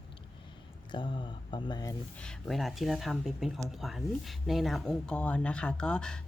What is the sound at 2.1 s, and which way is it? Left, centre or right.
Speech, centre.